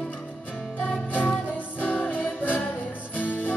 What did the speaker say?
That kind is sorry, but it's.